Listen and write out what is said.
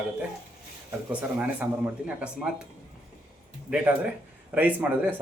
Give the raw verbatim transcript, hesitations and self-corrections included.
ಆಗುತ್ತೆ. ಅದಕ್ಕೋಸ್ಕರ ನಾನೇ ಸಾಂಬಾರು ಮಾಡ್ತೀನಿ. ಅಕಸ್ಮಾತ್ ಲೇಟ್ ಆದರೆ ರೈಸ್ ಮಾಡಿದ್ರೆ.